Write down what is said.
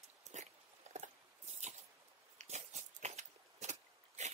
(no speech)